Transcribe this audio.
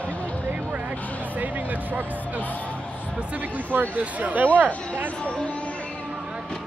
I feel like they were actually saving the trucks specifically for this show. They were. That's the whole point.